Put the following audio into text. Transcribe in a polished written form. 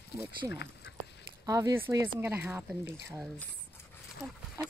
Which, you know, obviously isn't going to happen because of